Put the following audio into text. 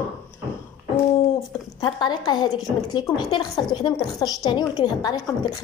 وبهذه الطريقة هذه كيف ما قلت لكم، حتى الا خسرت وحده ما كتخسرش الثانية، ولكن هذه الطريقة ما.